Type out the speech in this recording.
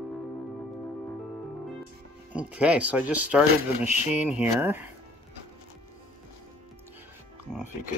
Okay, so I just started the machine here. I don't know if you could